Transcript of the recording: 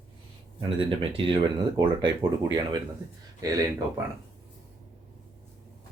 ആണ് ഇതിന്റെ മെറ്റീരിയൽ വരുന്നത്. കോളർ ടൈപ്പോട് കൂടിയാണ് വരുന്നത്. എ ലൈൻ ടോപ്പാണ്.